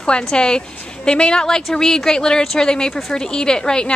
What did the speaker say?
Puente. They may not like to read great literature, they may prefer to eat it right now.